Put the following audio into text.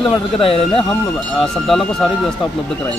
Kilometre के दायरे में हम श्रद्धालुओं को सारी व्यवस्था उपलब्ध कराएंगे।